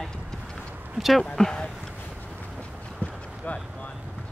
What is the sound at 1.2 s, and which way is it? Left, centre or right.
Speech, centre.